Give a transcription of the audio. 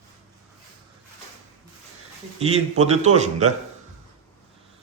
І подытожим, да?